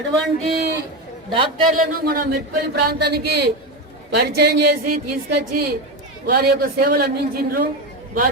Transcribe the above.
అటువంటి డాక్టర్లను మన మెట్పల్లి ప్రాంతానికి పరిచయం చేసి తీసుకొచ్చి వారి యొక్క సేవలు అందించిండ్రు.